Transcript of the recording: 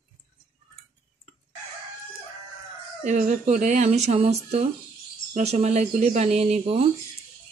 এভাবে করে আমি সমস্ত রসমালাইগুলি বানিয়ে নিব।